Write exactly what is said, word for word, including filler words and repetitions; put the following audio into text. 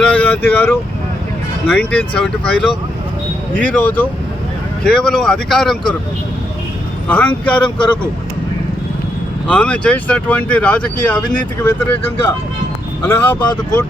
ఇందిరాగాంధీ గారు nineteen seventy ఫైవ్లో ఈరోజు కేవలం అధికారం కొరకు, అహంకారం కొరకు ఆమె చేసినటువంటి రాజకీయ అవినీతికి వ్యతిరేకంగా అలహాబాద్ కోర్టు.